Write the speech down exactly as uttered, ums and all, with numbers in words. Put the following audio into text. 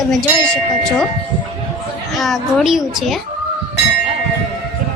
તમે જોઈ શકો છો, આ ઘોડિયું છે.